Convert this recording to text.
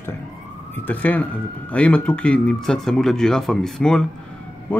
2. ייתכן, אז האם התוכי נמצא צמוד לג'ירפה משמאל? בואו.